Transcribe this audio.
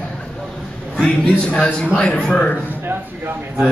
The music, as you might have heard, the